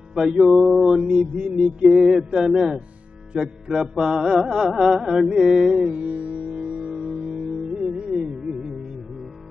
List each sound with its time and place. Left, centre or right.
0.1 s music: centre
0.8 s carnatic music: centre
1.9 s carnatic music: centre
5.9 s music: right